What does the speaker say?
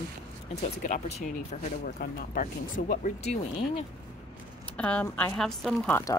And so it's a good opportunity for her to work on not barking. So what we're doing, I have some hot dog.